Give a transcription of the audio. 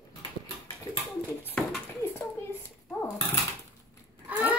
Please don't be sick. Please don't be sick. Oh.